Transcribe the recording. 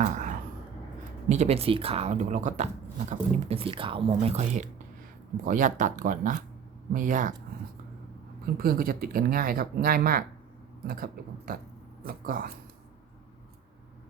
นี่จะเป็นสีขาวเดี๋ยวเราก็ตัดนะครับอันนี้เป็นสีขาวมองไม่ค่อยเห็น ผมขออนุญาตตัดก่อนนะ ไม่ยาก เพื่อนๆก็จะติดกันง่ายครับ ง่ายมากนะครับเดี๋ยวผมตัดแล้วก็